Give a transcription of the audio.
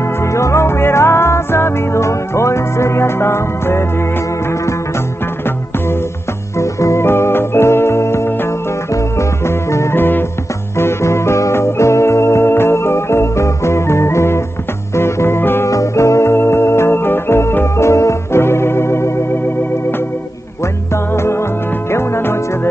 Si yo lo hubiera sabido, hoy sería tan feliz. Cuentan que una noche de